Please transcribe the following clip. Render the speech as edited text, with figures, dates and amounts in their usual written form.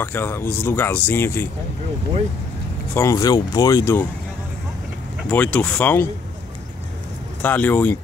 Os lugarzinhos aqui. Vamos ver o boi. Vamos ver o boi do Boi Tufão. Tá ali o.